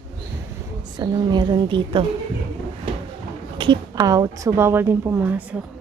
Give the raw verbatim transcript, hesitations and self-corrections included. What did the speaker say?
So, anong meron dito? Keep out. So, bawal din pumasok.